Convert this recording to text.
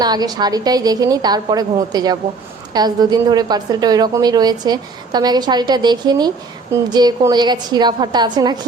আগে শাড়িটাই দেখে নিই, তারপরে ঘুমোতে যাব। আজ দুদিন ধরে পার্সেলটা ওই রকমই রয়েছে, তো আমি আগে শাড়িটা দেখে নিই যে কোনো জায়গায় ছিঁড়া ফাটা আছে নাকি।